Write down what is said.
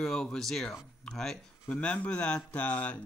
Over 0, right? Remember that.